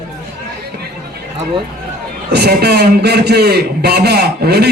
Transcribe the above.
स्वतः ओंकारचे बाबा वडील.